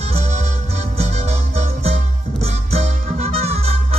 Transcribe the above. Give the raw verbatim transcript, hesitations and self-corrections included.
(no speech)